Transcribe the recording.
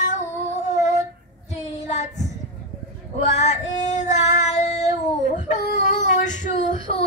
عطلت وإذا الوحوش.